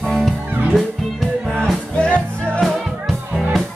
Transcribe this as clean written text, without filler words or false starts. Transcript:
It's the midnight special.